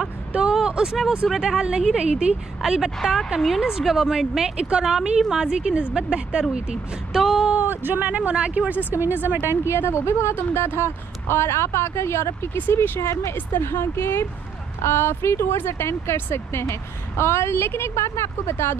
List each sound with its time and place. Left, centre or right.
0.3 s vehicle: centre
1.3 s a woman's voice: centre
3.0 s a woman's voice: centre
7.6 s speech: right
8.9 s speech: right
9.7 s a woman's voice: left
12.5 s speech: left
13.0 s a woman's voice: left